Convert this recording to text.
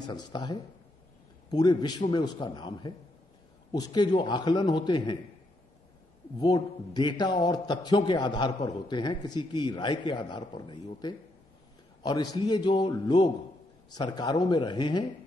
संस्था है, पूरे विश्व में उसका नाम है। उसके जो आकलन होते हैं वो डेटा और तथ्यों के आधार पर होते हैं, किसी की राय के आधार पर नहीं होते। और इसलिए जो लोग सरकारों में रहे हैं।